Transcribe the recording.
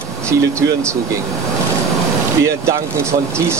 viele Türen zugingen. Wir danken von tiefstem